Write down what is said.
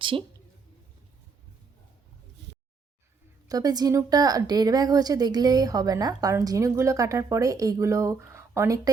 তবে ঝিনুকটা 1.5 ব্যাগ হয়েছে দেখলে হবে না, কারণ ঝিনুকগুলো কাটার পরে এইগুলো অনেকটাই।